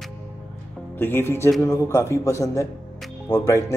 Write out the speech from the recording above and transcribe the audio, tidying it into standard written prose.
तो ये फीचर भी मेरे को काफ़ी पसंद है। और ब्राइटनेस।